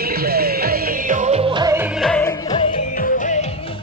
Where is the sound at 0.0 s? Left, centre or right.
Right; by 2.7 s centre.